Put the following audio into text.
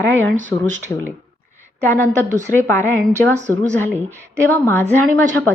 पारायण सुरूच ठेवले. त्यानंतर दुसरे पारायण जेव्हा सुरू झाले तेव्हा माझं आणि माझ्या.